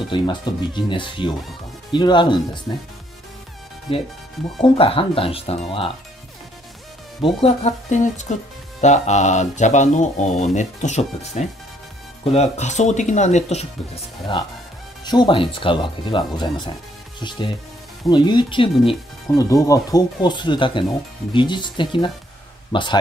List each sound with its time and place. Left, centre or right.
0.1 s speech: centre
3.9 s speech: centre
7.4 s speech: left
15.0 s speech: centre
18.0 s speech: centre